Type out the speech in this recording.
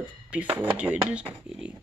Before doing this meeting.